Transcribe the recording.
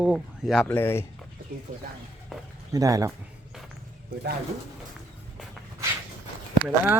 ยับเลย ประตูเปิดได้ ไม่ได้แล้ว เปิดได้อยู่ ไม่ได้